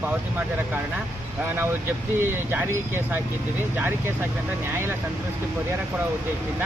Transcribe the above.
ಪಾವತಿ ಮಾಡದಿರೋ ಕಾರಣ ನಾವು ಜಪ್ತಿ ಜಾರಿ ಕೇಸ್ ಹಾಕಿದ್ದೀವಿ. ಜಾರಿ ಕೇಸ್ ಹಾಕಿದಂತ ನ್ಯಾಯಾಲಯ ಸಂತ್ರಸ್ತಿ ಪರಿಹಾರ ಕೊಡೋ ಉದ್ದೇಶದಿಂದ.